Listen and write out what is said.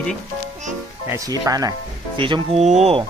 ดิ ไหนชี้ป้าหน่อยสีชมพู